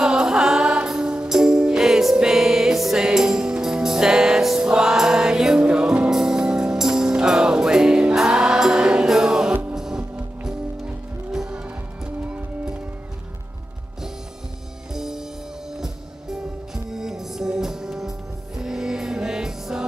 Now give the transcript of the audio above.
Heart is missing. That's why you go away. I know. Kissing, feeling so.